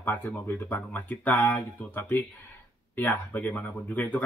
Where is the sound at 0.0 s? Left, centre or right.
Left.